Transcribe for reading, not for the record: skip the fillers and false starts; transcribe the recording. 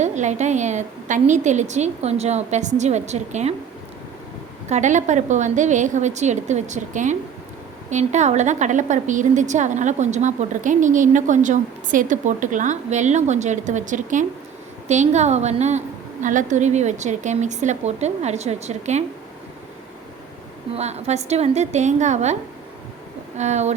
லைட்டாக தண்ணி தெளித்து கொஞ்சம் பிசைஞ்சு வச்சுருக்கேன். கடலைப்பருப்பு வந்து வேக வச்சு எடுத்து வச்சுருக்கேன். என்கிட்ட அவ்வளோதான் கடலைப்பருப்பு இருந்துச்சு, அதனால் கொஞ்சமாக போட்டிருக்கேன். நீங்கள் இன்னும் கொஞ்சம் சேர்த்து போட்டுக்கலாம். வெல்லம் கொஞ்சம் எடுத்து வச்சுருக்கேன். தேங்காவை வந்து நல்லா துருவி வச்சுருக்கேன், மிக்சியில் போட்டு அடித்து வச்சுருக்கேன். ஃபஸ்ட்டு வந்து தேங்காவை ஒரு